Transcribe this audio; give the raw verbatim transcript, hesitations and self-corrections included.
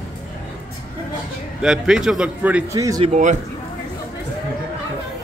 That pizza looks pretty cheesy, boy.